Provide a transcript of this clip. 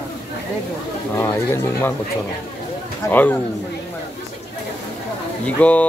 아, 이건 65,000원. 아유. 이거.